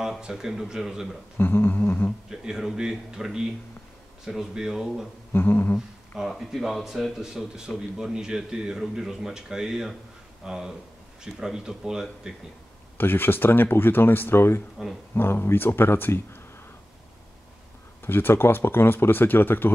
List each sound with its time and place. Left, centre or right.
0.0 s speech: centre
1.4 s speech: left
2.2 s speech: centre
5.3 s speech: left
6.1 s speech: centre
12.9 s speech: left
18.0 s speech: left